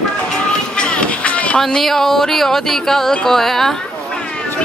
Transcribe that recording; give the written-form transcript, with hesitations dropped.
अनि औरी 어디 갈 거야?